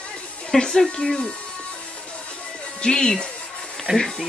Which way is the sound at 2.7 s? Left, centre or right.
Centre.